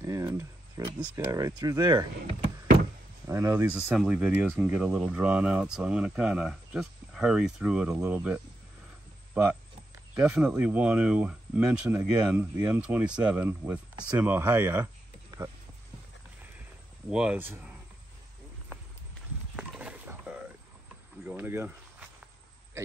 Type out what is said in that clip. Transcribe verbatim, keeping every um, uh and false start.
And thread this guy right through there. I know these assembly videos can get a little drawn out, so I'm gonna kinda just hurry through it a little bit. But definitely want to mention again the M twenty-seven with Simo Häyhä was, all right, we going again?